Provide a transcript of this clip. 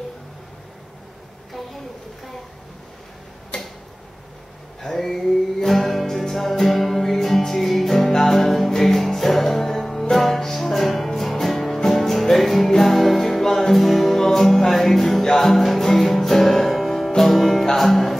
ไกลแค่ไหนก็ใกล้ พยายามจะทำวิธีต่างๆให้เธอ รักฉัน พยายามทุกวันมอบให้ทุกอย่างที่เธอต้องการ